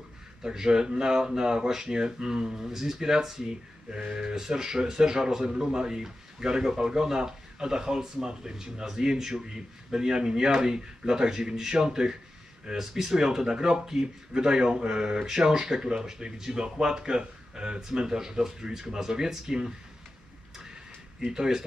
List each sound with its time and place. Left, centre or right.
0.4 s speech: right
15.9 s speech: right
21.2 s speech: centre